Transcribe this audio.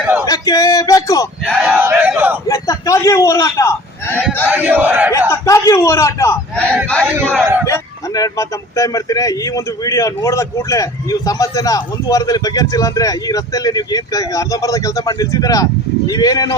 ಬೇಕೇ ಬೇಕು. ಎತ್ತಕ್ಕಾಗಿ ಹೋರಾಟ, ಎತ್ತಕ್ಕಾಗಿ ಹೋರಾಟ. ನನ್ನ ಎರಡು ಮಾತನ್ನ ಮುಕ್ತಾಯ ಮಾಡ್ತೀನಿ. ಈ ಒಂದು ವಿಡಿಯೋ ನೋಡಿದ ಕೂಡಲೇ ನೀವು ಸಮಸ್ಯೆನ ಒಂದು ವಾರದಲ್ಲಿ ಬಗೆಹರಿಸಿಲ್ಲ ಅಂದ್ರೆ, ಈ ರಸ್ತೆಯಲ್ಲಿ ನೀವು ಏನ್ ಅರ್ಧಂಬರ್ಧ ಕೆಲಸ ಮಾಡಿ ನಿಲ್ಸಿದ್ರ, ನೀವೇನೇನೋ.